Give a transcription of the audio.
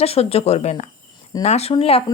সহ্য করবে না। না শুনলে আপনার।